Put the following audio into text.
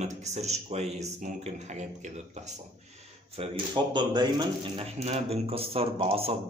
ما تتكسرش كويس، ممكن حاجات كده بتحصل. فبيفضل دايما ان إحنا بنكسر بعصب.